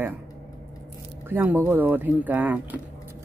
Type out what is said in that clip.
그냥 먹어도 되니까.